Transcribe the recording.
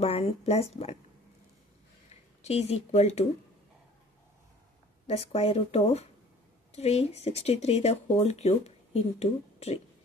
1 plus 1, which is equal to the square root of 363 the whole cube into 3.